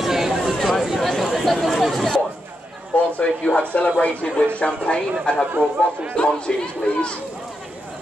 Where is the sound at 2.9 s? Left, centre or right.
Left.